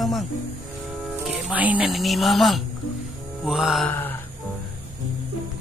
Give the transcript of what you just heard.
Mamang. Kayak mainan ini, Mamang. Wah.